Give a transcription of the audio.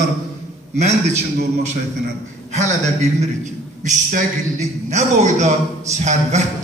Mən də içində olmaq şərti ilə hələ də bilmirik ki, müstəqillik nə boyda sərvətdir.